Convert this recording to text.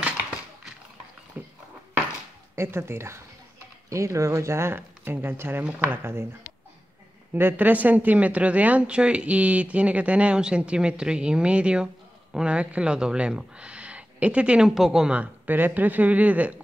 Esta tira. Y luego ya engancharemos con la cadena. De 3 centímetros de ancho y tiene que tener 1,5 centímetros una vez que lo doblemos. Este tiene un poco más, pero es preferible.